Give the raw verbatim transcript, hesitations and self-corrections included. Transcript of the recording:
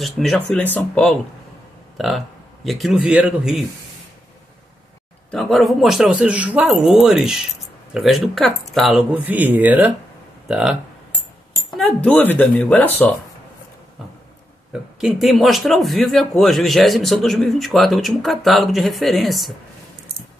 Também já fui lá em São Paulo, tá? E aqui no Vieira do Rio. Então agora eu vou mostrar a vocês os valores através do catálogo Vieira, tá? Na dúvida, amigo, olha só. Quem tem mostra ao vivo e a cor, vigésima edição dois mil e vinte e quatro, é o último catálogo de referência.